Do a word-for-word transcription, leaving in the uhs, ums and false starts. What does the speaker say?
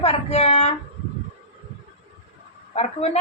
പറക്കുക? പറക്ക്.